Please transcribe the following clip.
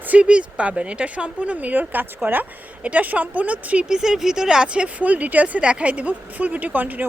Three piece পাবেন। এটা সম্পূর্ণ মিরর কাজ করা, এটা সম্পূর্ণ থ্রি পিসের ভিতরে আছে। ফুল ডিটেলসে দেখাই দিব, full video continue.